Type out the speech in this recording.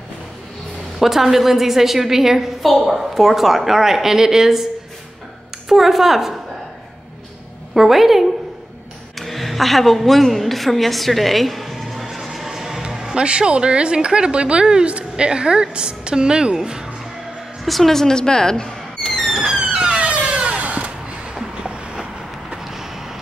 What time did Lindsay say she would be here? 4. 4 o'clock. All right, and it is 4:05. We're waiting. I have a wound from yesterday. My shoulder is incredibly bruised. It hurts to move. This one isn't as bad.